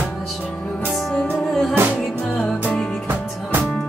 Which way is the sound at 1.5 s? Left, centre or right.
Centre.